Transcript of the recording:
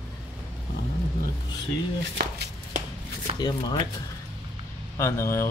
Ah, não é possível. Tem a marca. Ah, não, é.